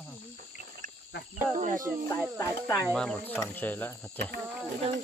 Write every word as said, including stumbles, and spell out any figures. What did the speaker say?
Mà một son chơi lại mà chơi.